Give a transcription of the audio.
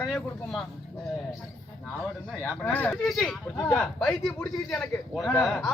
உடனே கொடுப்போமா? நான் ஏன் புடிச்சிக்கிச்சு. புடிச்சிச்சா? பைத்தியம் புடிச்சிக்கிச்சு எனக்கு. உனக்கா?